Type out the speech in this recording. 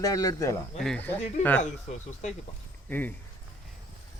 ಇರ್ತೇವಲ್ಲ. ಸುಸ್ತಾಯ್ತಪ್ಪ. ಹ್ಞೂ.